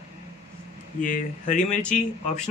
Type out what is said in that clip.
ये हरी मिर्ची ऑप्शनल।